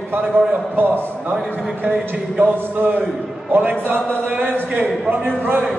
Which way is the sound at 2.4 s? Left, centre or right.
Right.